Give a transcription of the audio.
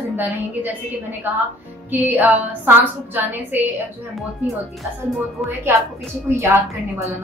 जिंदा रहेंगे। जैसे कि मैंने कहा कि सांस रुक जाने से जो है मौत नहीं होती, असल मौत वो है कि आपको पीछे कोई याद करने वाला ना।